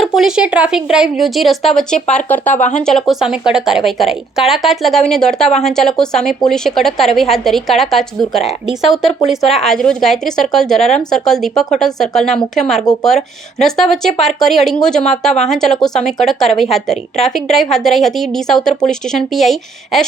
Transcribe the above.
પોલીસે traffic drive યોજી રસ્તા વચ્ચે પાર્ક કરતા વાહન ચાલકો સામે કડક કાર્યવાહી કરાઈ. કાળા કાચ લગાવીને દોડતા વાહન ચાલકો સામે પોલીસે કડક કાર્યવાહી હાથ ધરી કાળા કાચ દૂર કરાયા. ડીસા ઉત્તર પોલીસ દ્વારા આજરોજ ગાયત્રી સર્કલ, જલારામ સર્કલ, દીપક હોટલ સર્કલના મુખ્ય માર્ગો પર રસ્તા વચ્ચે પાર્ક કરી અડીંગો જમાવતા વાહન ચાલકો સામે કડક કાર્યવાહી હાથ ધરી ટ્રાફિક ડ્રાઈવ હાથ ધરાઈ હતી. ડીસા ઉત્તર police station PI S.